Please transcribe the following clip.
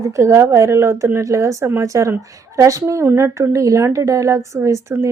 వేదికగా వైరల్ అవుతున్నట్లుగా సమాచారం. రష్మి ఉన్నట్టుండి ఇలాంటి డైలాగ్స్ వేస్తుంది.